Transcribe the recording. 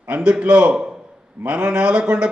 అందుట్లో మన నేలకొండ.